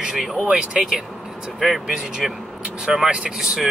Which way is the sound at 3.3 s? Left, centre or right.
Centre.